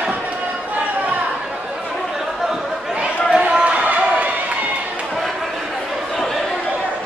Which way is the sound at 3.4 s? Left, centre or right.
Right.